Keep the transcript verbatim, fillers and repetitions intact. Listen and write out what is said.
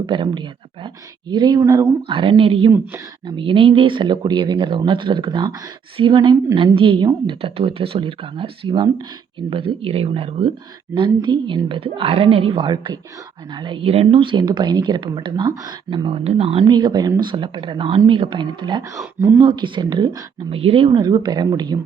பெற முடியாது. அப்போ இறை உணர்வும் அறநெறியும் நம்ம இணைந்தே செல்லக்கூடியவைங்கிறத உணர்த்துறதுக்கு தான் சிவனையும் நந்தியையும் இந்த தத்துவத்தில் சொல்லியிருக்காங்க. சிவன் என்பது இறை உணர்வு, நந்தி என்பது அறநெறி வாழ்க்கை. அதனால் இரண்டும் சேர்ந்து பயணிக்கிறப்ப மட்டும்தான் நம்ம வந்து இந்த ஆன்மீக பயணம்னு சொல்லப்படுற அந்த ஆன்மீக பயணத்தில் முன்னோக்கி சென்று நம்ம இறை உணர்வு பெற முடியும்.